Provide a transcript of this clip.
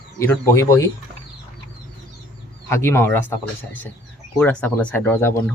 এইটোত বহি বহি হাগিম আৰু ৰাস্তা ফালে চাই চাই। ক'ৰ ৰাস্তা ফালে চাই? দৰ্জা বন্ধ।